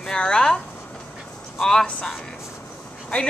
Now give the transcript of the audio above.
Mara. Awesome. I